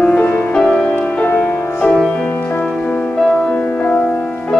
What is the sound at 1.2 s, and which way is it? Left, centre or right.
Music, left.